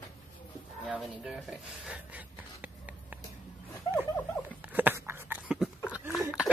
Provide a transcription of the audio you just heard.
You have any girlfriend?